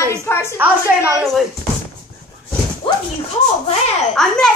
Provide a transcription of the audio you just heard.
I'll show you my real. What do you call that? I met.